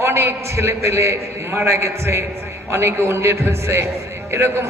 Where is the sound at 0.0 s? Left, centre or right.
Right.